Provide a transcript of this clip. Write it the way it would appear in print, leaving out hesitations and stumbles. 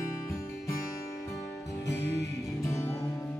Hey,